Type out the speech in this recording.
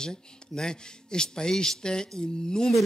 Né? Este país tem inúmeros.